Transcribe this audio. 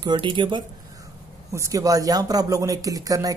Security के ऊपर। उसके बाद यहाँ पर आप लोगों ने क्लिक करना है।